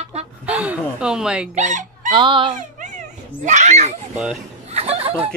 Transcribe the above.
Oh my God. Oh. Hindi po.